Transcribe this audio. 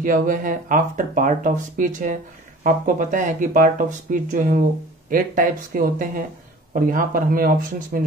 किया हुआ है, after part of speech है। आपको पता है कि part of speech जो है वो 8 टाइप्स के होते हैं और यहाँ पर हमें ऑप्शंस में।